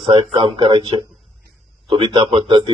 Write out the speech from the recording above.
साहेब काम करायचे, तुम्ही त्या पद्धती.